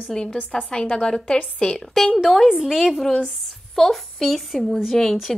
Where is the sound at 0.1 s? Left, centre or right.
Left.